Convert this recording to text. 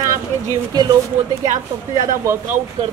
आपके जिम के लोग बोलते हैं कि आप सबसे ज्यादा वर्कआउट करते।